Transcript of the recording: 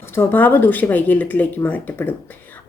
സ്വഭാവ ദൂഷ്യ വൈകല്യത്തിലേക്ക് മാറ്റപ്പെടും.